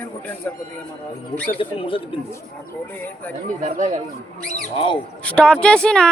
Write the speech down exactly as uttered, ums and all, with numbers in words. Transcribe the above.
మూడు సార్లు తిప్పింది, మూడు సార్లు తిప్పింది. రండి, సరదాగా అడిగాను. వావ్. స్టాప్ చేసిన.